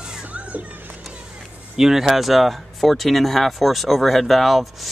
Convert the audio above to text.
Unit has a 14.5 horse overhead valve.